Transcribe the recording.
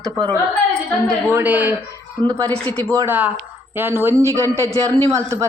ಪರೋಡು ಒಂದು ಬೋಡೆ ಒಂದು ಪರಿಸ್ಥಿತಿ ಬೋಡ. ಯಾನ್ ಒಂಜಿ ಗಂಟೆ ಜರ್ನಿ ಮಲ್ತು.